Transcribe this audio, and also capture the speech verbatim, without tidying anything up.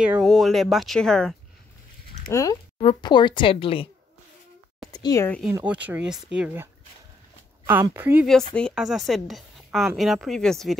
Here, hold battery her. Hmm? Reportedly. Here in Ocho Rios area. Um, previously, as I said, um, in a previous video,